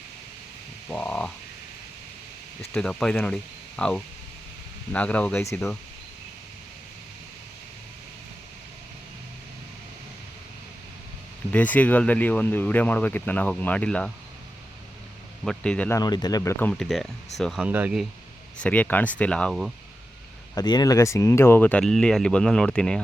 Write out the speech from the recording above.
ವಾ, ಎಷ್ಟು ದಪ್ಪ ಇದೆ ನೋಡಿ ಹಾವು, ನಾಗರಾವು ಗೈಸ್ ಇದು. ಬೇಸಿಗೆಗಾಲದಲ್ಲಿ ಒಂದು ವಿಡಿಯೋ ಮಾಡಬೇಕಿತ್ತು, ನಾನು ಅವಾಗ ಮಾಡಿಲ್ಲ. ಬಟ್ ಇದೆಲ್ಲ ನೋಡಿ, ಇದೆಲ್ಲ ಬೆಳ್ಕೊಂಬಿಟ್ಟಿದೆ. ಸೊ ಹಾಗಾಗಿ ಸರಿಯಾಗಿ ಕಾಣಿಸ್ತಿಲ್ಲ ಹಾವು. ಅದೇನಿಲ್ಲ ಗೈಸ್, ಹಿಂಗೆ ಹೋಗುತ್ತೆ. ಅಲ್ಲಿ ಅಲ್ಲಿ ಬಂದ್ಮೇಲೆ ನೋಡ್ತೀನಿ.